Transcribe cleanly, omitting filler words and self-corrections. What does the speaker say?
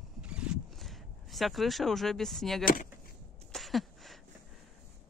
Вся крыша уже без снега.